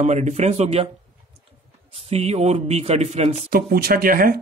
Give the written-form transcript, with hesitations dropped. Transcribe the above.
हमारा डिफरेंस हो गया, सी और बी का डिफरेंस। तो पूछा क्या है?